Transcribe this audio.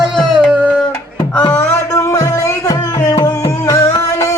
ஆடும் மலைகள் உன்னாலே.